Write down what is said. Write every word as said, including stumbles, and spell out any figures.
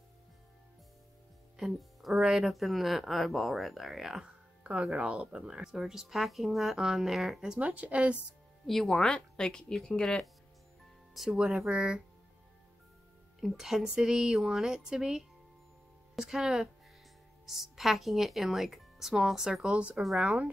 And right up in the eyeball right there, yeah. Gotta get all up in there. So we're just packing that on there as much as you want. Like, you can get it to whatever intensity you want it to be. Just kind of packing it in like small circles around.